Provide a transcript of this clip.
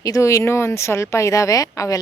ಇದು ಇನ್ನೂ ಒಂದು ಸ್ವಲ್ಪ ಇದ್ದಾವೆ ಅವೆಲ್ಲ.